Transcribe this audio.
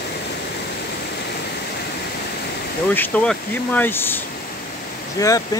Eu estou aqui, mas de repente.